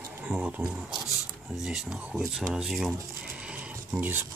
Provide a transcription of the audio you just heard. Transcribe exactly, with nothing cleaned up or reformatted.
Вот он у нас здесь находится разъем дисплея.